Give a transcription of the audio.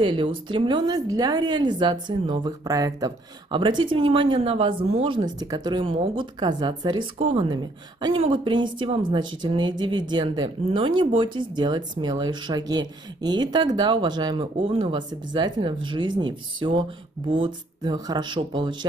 Целеустремленность для реализации новых проектов. Обратите внимание на возможности, которые могут казаться рискованными. Они могут принести вам значительные дивиденды, но не бойтесь делать смелые шаги. И тогда, уважаемые овны, у вас обязательно в жизни все будет хорошо получаться.